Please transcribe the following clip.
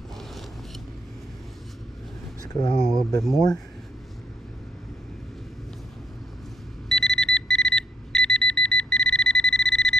Let's go down a little bit more.